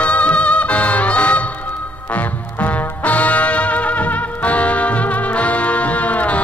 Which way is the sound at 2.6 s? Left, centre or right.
Left.